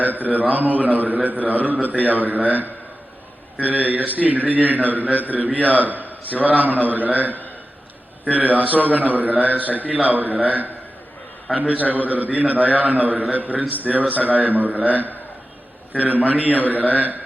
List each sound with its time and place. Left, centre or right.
0.0 s a man's voice: right